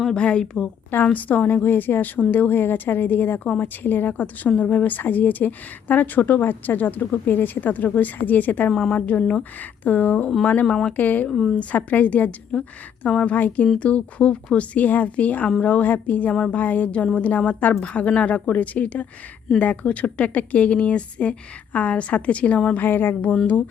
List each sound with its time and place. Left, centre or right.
0.2 s a woman's voice: centre
1.0 s a woman's voice: left
4.4 s a woman's voice: left
8.9 s a woman's voice: left
10.7 s speech: centre
10.9 s a woman's voice: left
11.3 s a woman's voice: centre
11.9 s a woman's voice: left
22.8 s a sound: left